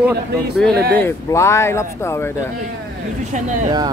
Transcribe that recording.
Really big blind lobster right there. YouTube channel. Yeah.